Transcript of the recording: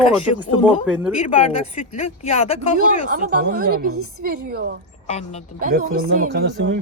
Olacak? Üstü bol Kaşık unu, peynir. bir bardak sütle yağda kavuruyorsun. Biliyorum ama bana öyle bir Tamam da ama. his veriyor. Anladım. Ben Ben de onu fırında makarna sevmiyorum. sevmiyorum.